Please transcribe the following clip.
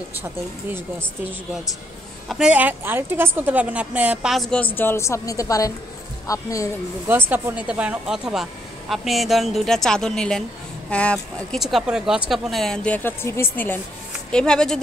একসাথে 20 গজ 30 গজ। আপনি আরেকটি কাজ করতে পারবেন, আপনি 5 গজ জল সাপ নিতে পারেন, আপনি গজ কাপড় নিতে পারেন, অথবা আপনি ধরেন দুইটা চাদর নিলেন, কিছু কাপড়ের গজ কাপড় নিলেন, দুই একটা থ্রি পিস নিলেন। এভাবে যদি।